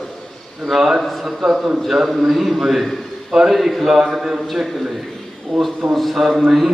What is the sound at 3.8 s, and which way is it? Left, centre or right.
Speech, centre.